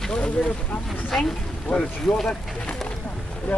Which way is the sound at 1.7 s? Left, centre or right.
Left.